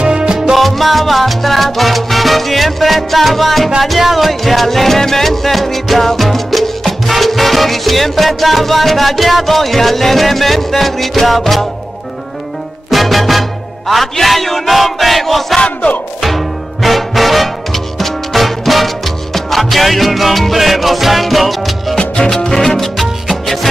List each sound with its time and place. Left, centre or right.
0.0 s music: right
0.5 s salsa music: centre
3.8 s music: centre
12.9 s music: centre
22.1 s music: centre